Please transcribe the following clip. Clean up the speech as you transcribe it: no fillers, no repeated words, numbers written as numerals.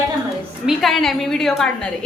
मी काय नाही, मी व्हिडिओ काढणार आहे.